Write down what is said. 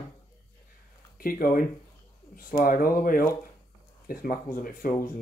Keep going, slide all the way up. This mackerel's a bit frozen.